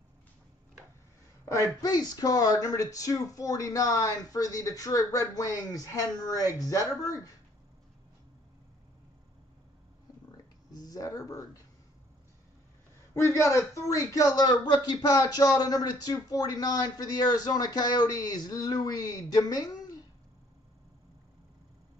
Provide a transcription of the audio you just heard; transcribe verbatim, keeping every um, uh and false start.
All right, base card number to two forty-nine for the Detroit Red Wings, Henrik Zetterberg. Henrik Zetterberg. We've got a three-color rookie patch auto number to two forty-nine for the Arizona Coyotes, Louis Domingue.